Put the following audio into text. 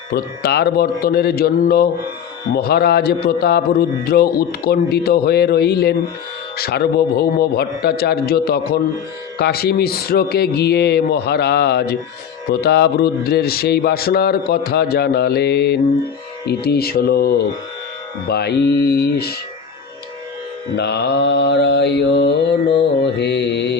প্রত্যাবর্তনের জন্য মহারাজ প্রতাপরুদ্র উৎকণ্ঠিত হয়ে রইলেন। সার্বভৌম ভট্টাচার্য তখন কাশী মিশ্রকে গিয়ে মহারাজ প্রতাপরুদ্রের সেই বাসনার কথা জানালেন। ইতি শ্লোক 22। নারায়ণ হে।